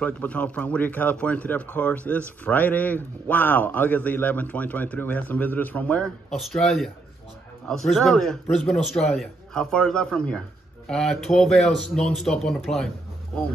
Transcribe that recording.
From Whittier, California. Today, of course, is Friday. Wow, August the 11th, 2023. We have some visitors from where? Australia. Australia. Brisbane, Australia. How far is that from here? 12 hours non-stop on the plane. Oh.